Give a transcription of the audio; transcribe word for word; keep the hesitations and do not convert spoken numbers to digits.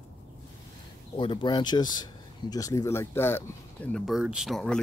or the branches. You just leave it like that, and the birds don't really.